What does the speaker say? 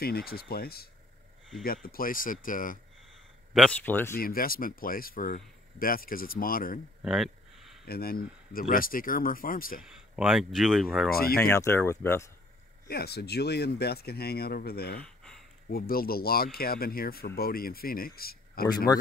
Phoenix's place. You've got the place at Beth's place. The investment place for Beth because it's modern. Right. And then the rustic Ermer farmstead. Well, I think Julie would probably want to hang out there with Beth. Yeah, so Julie and Beth can hang out over there. We'll build a log cabin here for Bodie and Phoenix. Where